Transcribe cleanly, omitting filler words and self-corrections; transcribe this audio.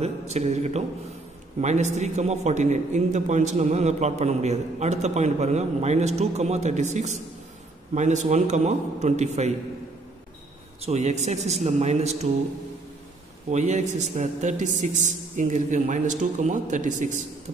சரி, இருக்கட்டும். -3, 49 இந்த பாயிண்ட்ஸ் நம்ம அங்கே பிளாட் பண்ண முடியாது. அடுத்த பாயிண்ட் பாருங்கள், -2, 36, -1, 25. So X ஆக்சிஸில் -2, Y ஆக்சிஸில் 36 இங்கே இருக்குது, -2, 36.